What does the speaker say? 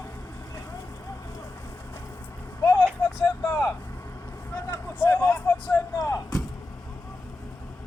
Pomoc potrzebna! Pomoc potrzebna!